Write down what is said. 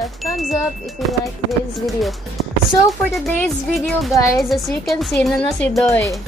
A thumbs up if you like this video. So for today's video guys, as you can see, na si Doy.